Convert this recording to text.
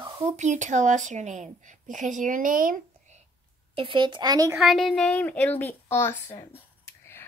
Hope you tell us your name, because your name, if it's any kind of name, it'll be awesome.